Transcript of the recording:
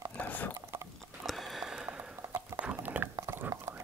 9 euros. Vous ne trouverez.